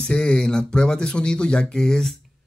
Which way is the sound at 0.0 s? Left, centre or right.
Centre.